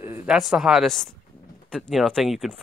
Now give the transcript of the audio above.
That's the hottest, thing you can